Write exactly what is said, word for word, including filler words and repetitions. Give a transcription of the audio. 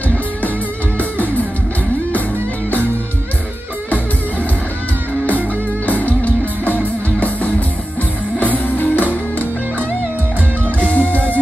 Tapi ku tak.